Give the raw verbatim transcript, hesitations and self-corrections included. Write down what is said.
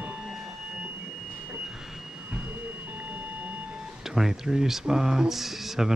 twenty-three spots, seven.